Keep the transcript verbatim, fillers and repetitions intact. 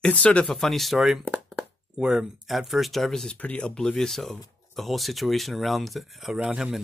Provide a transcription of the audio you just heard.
It's sort of a funny story where at first Jarvis is pretty oblivious of the whole situation around around him and.